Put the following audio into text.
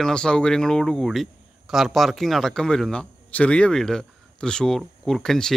കിണർ സൗകര്യങ്ങളോടുകൂടി car parking അടക്കം വരുന്ന ചെറിയ വീട് തൃശ്ശൂർ കൂർക്കഞ്ചേരി.